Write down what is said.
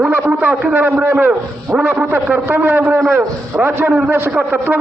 ಮೂಲಭೂತ ಹಕ್ಕುಗಳಂದ್ರೇನು, ಮೂಲಭೂತ ಕರ್ತವ್ಯ ಅಂದ್ರೇನು, ರಾಜ್ಯ ನಿರ್ದೇಶಕ ತತ್ವ.